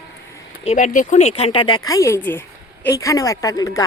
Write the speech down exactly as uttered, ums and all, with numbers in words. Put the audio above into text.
এবার দেখুন এখানটা দেখাই, এই যে এইখানেও একটা গাছ।